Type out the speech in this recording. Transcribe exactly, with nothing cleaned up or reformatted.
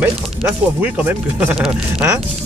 Là, faut avouer quand même que, hein.